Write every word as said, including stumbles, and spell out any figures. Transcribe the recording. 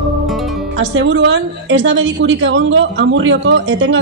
Asteburuan ez da medikurik egongo Amurrioko.